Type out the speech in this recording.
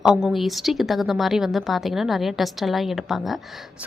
அவங்கவுங்க ஹிஸ்ட்ரிக்கு தகுந்த மாதிரி வந்து பார்த்திங்கன்னா நிறைய டெஸ்டெல்லாம் எடுப்பாங்க.